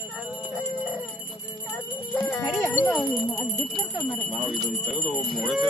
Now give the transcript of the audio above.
ನಾವು ಇದನ್ನ ತೆಗೆದು ಮೊಳಕೆ.